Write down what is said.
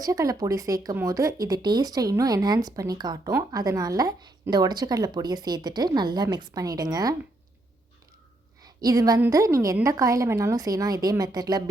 உடச்சக்கடலை பொடி சேர்க்கும் போது இது டேஸ்ட்டை இன்னும் என்ஹான்ஸ் பண்ணி காட்டும். அதனால் இந்த உடச்சக்கடலை பொடியை சேர்த்துட்டு நல்லா மிக்ஸ் பண்ணிவிடுங்க. இது வந்து நீங்கள் எந்த காயில் வேணாலும் செய்யலாம் இதே மெத்தடில்.